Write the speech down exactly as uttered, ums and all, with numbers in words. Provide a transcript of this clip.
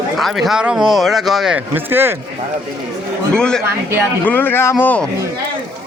আমি খাওয়ার মো এটা কগে মিসকে গুলগুলি গুলগুলি খামো।